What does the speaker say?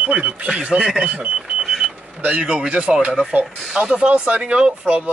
Put it to P, it's not supposed to. There you go, we just found another fault. Autophile signing out from